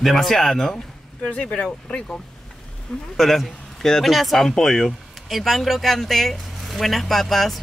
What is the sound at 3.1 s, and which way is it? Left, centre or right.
Speech, centre.